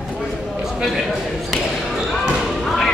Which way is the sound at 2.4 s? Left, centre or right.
Centre.